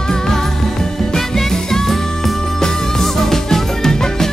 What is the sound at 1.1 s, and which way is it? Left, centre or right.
Music, centre.